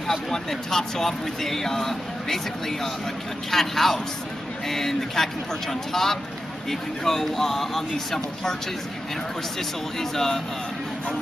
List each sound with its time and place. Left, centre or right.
0.1 s a man's voice: centre
9.9 s speech: centre